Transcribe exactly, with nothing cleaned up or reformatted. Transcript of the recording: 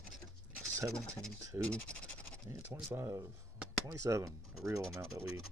seventeen, two, and twenty-five, twenty-seven, a real amount that we